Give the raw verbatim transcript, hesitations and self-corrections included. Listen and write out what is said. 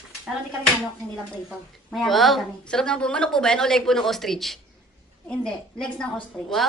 Meron din kami manok, hindi lang prito. Mayaman Wow. kami. Sarap naman po. Manok po ba yan o leg po ng ostrich? Hindi, legs ng ostrich. Wow.